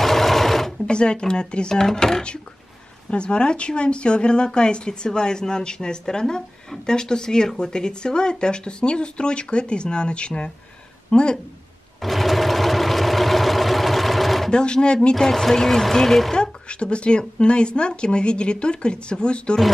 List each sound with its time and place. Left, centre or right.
0.0 s sewing machine: centre
0.8 s a woman's voice: left
3.1 s a woman's voice: left
12.0 s vehicle: centre
14.5 s a woman's voice: left
15.1 s speech: centre
16.3 s a woman's voice: left